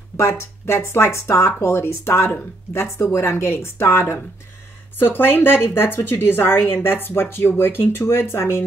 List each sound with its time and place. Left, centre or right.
0.2 s a woman's voice: left